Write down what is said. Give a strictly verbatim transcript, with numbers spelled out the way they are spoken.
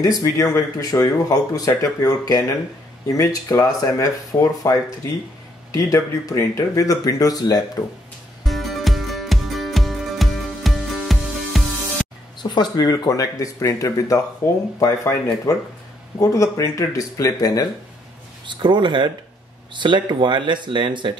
In this video, I'm going to show you how to set up your Canon imageCLASS M F four five three T W printer with a Windows laptop. So first we will connect this printer with the home Wi-Fi network. Go to the printer display panel, scroll ahead, select wireless LAN setting.